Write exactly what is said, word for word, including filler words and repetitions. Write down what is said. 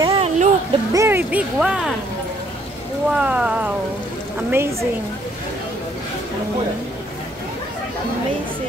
Yeah, look, the very big one. Wow, amazing. Mm. Amazing.